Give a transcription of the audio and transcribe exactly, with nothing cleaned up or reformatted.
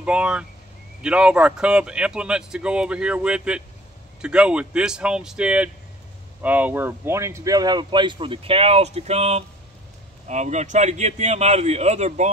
Barn, get all of our Cub implements to go over here with it, to go with this homestead. Uh, we're wanting to be able to have a place for the cows to come. Uh, we're gonna try to get them out of the other barn.